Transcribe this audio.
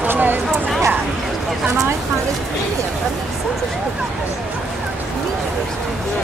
And I found it brilliant. And it's such a